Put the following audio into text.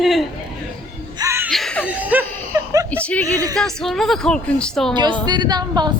İçeri girdikten sonra da korkunçtu ama. Gösteriden.